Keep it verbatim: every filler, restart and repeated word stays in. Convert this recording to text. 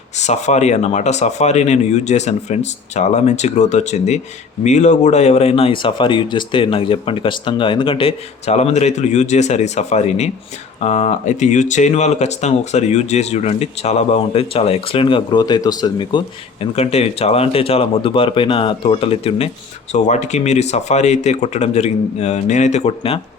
Safari అన్నమాట. Safari నేను use చేశాను ఫ్రెండ్స్, చాలా మంచి గ్రోత్ వచ్చింది. మీలో కూడా ఎవరైనా ఈ సఫారీ యూజ్ చేస్తే నాకు చెప్పండి ఖచ్చితంగా, ఎందుకంటే చాలామంది రైతులు యూజ్ చేశారు ఈ సఫారీని. అయితే యూజ్ చేయని వాళ్ళు ఖచ్చితంగా ఒకసారి యూజ్ చేసి చూడండి, చాలా బాగుంటుంది, చాలా ఎక్సలెంట్గా గ్రోత్ అయితే వస్తుంది మీకు. ఎందుకంటే చాలా అంటే చాలా మొద్దుబారిపోయిన తోటలు అయితే ఉన్నాయి. సో వాటికి మీరు సఫారీ అయితే కొట్టడం జరిగింది, నేనైతే కొట్టినా.